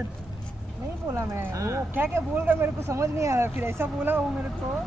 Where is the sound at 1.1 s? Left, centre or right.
Right.